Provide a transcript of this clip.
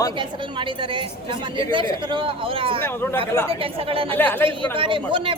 ಕೆಲಸಗಳು ಮಾಡಿದ್ದಾರೆ. ನಮ್ಮ ನಿರ್ದೇಶಕರು ಅವರ ಅಭಿವೃದ್ಧಿ ಕೆಲಸಗಳನ್ನು ಈ ಬಾರಿ ಮೂರನೇ.